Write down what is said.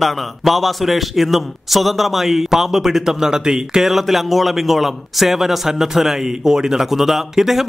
വാവാ സുരേഷ് എന്നും സ്വതന്ത്രമായി പാമ്പ് പിടുത്തം നടത്തി കേരളത്തിൽ അങ്ങോളം ഇങ്ങോളം സേവന സന്നദ്ധനായി ഓടി നടക്കുന്നത്. ഇദ്ദേഹം